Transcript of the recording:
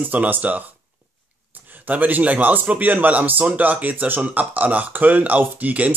Donnerstag. Dann werde ich ihn gleich mal ausprobieren, weil am Sonntag geht's ja schon ab nach Köln auf die Games.